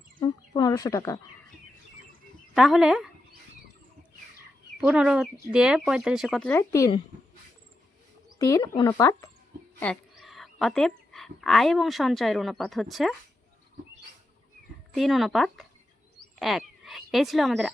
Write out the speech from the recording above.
1500 টাকা। তাহলে 15 দিয়ে 45-এ কত যায়? 3, 3:1। অতএব আয় এবং সঞ্চয়ের অনুপাত হচ্ছে 3:1। এই ছিল আমাদের।